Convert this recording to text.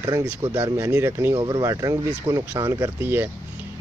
Watering इसको दरमियानी रखनी, over watering भी इसको नुकसान करती है।